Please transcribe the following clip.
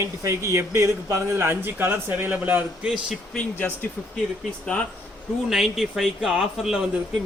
95க்கு எப்படி இருக்கு பாருங்க. இதில் அஞ்சு கலர்ஸ் அவைலபிளாக இருக்கு. Shipping just 50 rupees தான். 295க்கு ஆஃபரில் வந்திருக்கு.